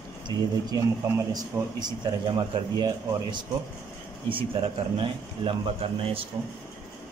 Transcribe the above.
तो ये देखिए मुकम्मल इसको इसी तरह जमा कर दिया और इसको इसी तरह करना है, लंबा करना है इसको।